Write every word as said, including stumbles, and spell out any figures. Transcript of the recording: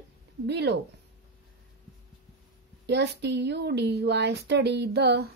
Below. S T U D Y study the.